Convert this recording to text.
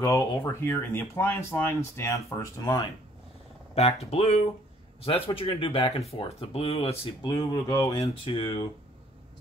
Go over here in the appliance line and stand first in line. Back to blue. So that's what you're going to do back and forth. The blue, let's see, blue will go into